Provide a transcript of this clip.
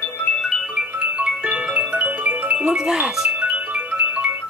Look at that!